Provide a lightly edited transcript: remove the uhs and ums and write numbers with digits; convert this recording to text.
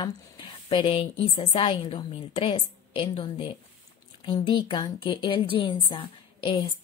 Perey y Sasai en el 2003, en donde indican que el Ginza es